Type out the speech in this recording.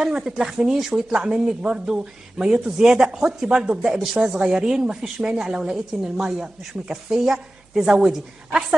ما تتلخفنيش ويطلع منك برضو ميته زيادة، حطي برضو بدقي بشوية صغيرين، مفيش مانع لو لقيتي ان المية مش مكفيه تزودي أحسن.